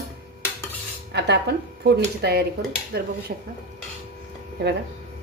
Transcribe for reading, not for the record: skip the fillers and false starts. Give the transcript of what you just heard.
आता आपण फोडणीची तयारी करू. तर बघू शकता, हे बघा.